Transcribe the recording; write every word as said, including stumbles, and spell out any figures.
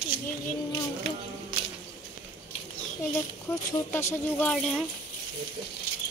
ये ये देखो छोटा सा जुगाड़ है।